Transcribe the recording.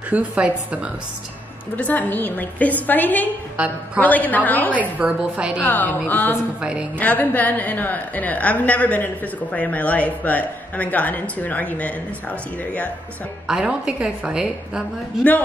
Who fights the most? What does that mean? Like fist fighting? Or like in the house? Probably like verbal fighting and maybe physical fighting. Yeah. I haven't been in a, I've never been in a physical fight in my life, but I haven't gotten into an argument in this house either yet. So I don't think I fight that much. No,